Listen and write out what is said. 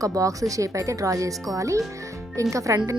ఒక box shape అయితే draw చేసుకోవాలి. ఇంకా ఫ్రంట్.